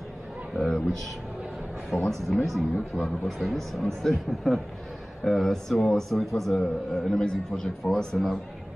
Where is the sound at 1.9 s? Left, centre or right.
Centre.